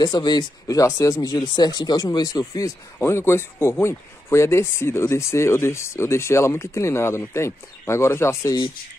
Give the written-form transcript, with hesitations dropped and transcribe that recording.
Dessa vez eu já sei as medidas certinho, que a última vez que eu fiz, a única coisa que ficou ruim foi a descida. Eu deixei ela muito inclinada, não tem? Mas agora eu já sei.